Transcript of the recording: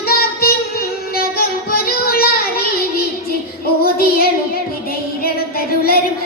ദാത്തിനകം പൊരുളറിവിച്ച് ഓതിയണുപ്പിടൈരണ തരുളരും.